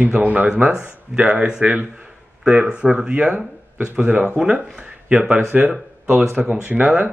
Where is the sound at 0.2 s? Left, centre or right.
Right.